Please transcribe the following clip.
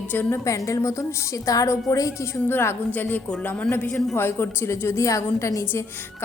জন্য প্যান্ডেল মতন, সে তার ওপরেই কি সুন্দর আগুন জ্বালিয়ে করলো। আমার না ভীষণ ভয় করছিল যদি আগুনটা নিচে।